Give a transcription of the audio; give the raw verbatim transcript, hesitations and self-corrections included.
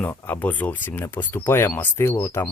Або зовсім не поступає, мастило там.